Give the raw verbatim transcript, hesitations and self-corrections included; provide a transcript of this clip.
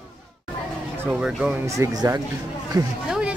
So we're going zigzag. No.